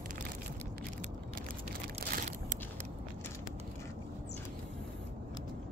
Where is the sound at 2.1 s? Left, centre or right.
Right.